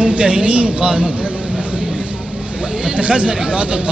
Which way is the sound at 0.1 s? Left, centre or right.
Right.